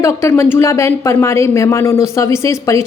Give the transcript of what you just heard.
Doctor મંજુલાબેન પરમારે મહેમાનોનો સવિશેષ પરિચય.